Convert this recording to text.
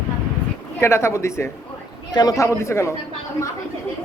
কেডা থাপড় দিছে? কেন থাপড় দিছে কেন?